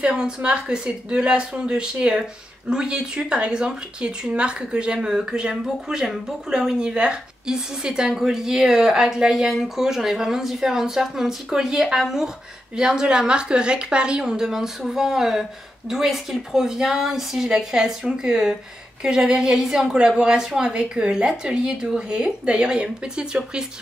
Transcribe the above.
Différentes marques, ces deux-là sont de chez Louietu par exemple, qui est une marque que j'aime beaucoup, j'aime beaucoup leur univers. Ici c'est un collier Aglaia Co, j'en ai vraiment différentes sortes. Mon petit collier Amour vient de la marque Rec Paris, on me demande souvent d'où est-ce qu'il provient. Ici j'ai la création que j'avais réalisée en collaboration avec l'Atelier Doré. D'ailleurs il y a une petite surprise qui